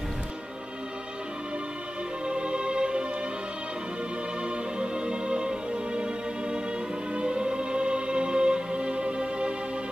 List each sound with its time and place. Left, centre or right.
2.2 s music: right
4.5 s music: right